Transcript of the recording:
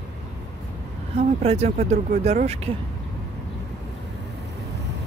А мы пройдем по другой дорожке.